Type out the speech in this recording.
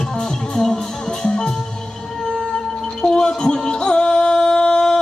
ว่าคุณเอ๋